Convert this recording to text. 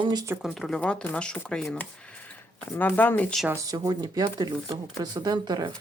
Повністю контролювати нашу країну. На даний час, сьогодні, 5 лютого, президент РФ.